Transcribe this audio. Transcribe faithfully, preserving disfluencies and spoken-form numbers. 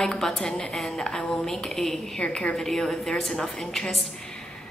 Like button, and I will make a hair care video if there's enough interest.